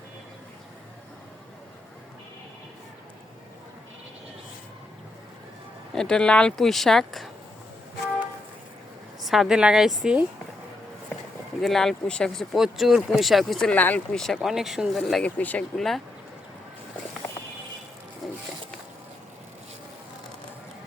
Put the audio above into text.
এটা লাল পুঁই শাক ছাদে লাগাইছি। যে লাল পুঁই শাক হচ্ছে, প্রচুর পুঁই শাক হচ্ছে, লাল পুঁই শাক অনেক সুন্দর লাগে পুঁই শাকগুলা। এইটা।